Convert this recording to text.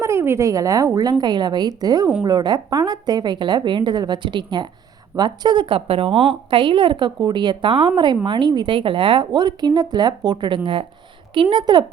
தாமரை விதைகளை உள்ளங்கையில் வைத்து உங்களோட பண தேவைகளை வேண்டுதல் வச்சுட்டீங்க. வச்சதுக்கப்புறம் கையில் இருக்கக்கூடிய தாமரை மணி விதைகளை ஒரு கிண்ணத்தில் போட்டுடுங்க. கிண்ணத்தில்.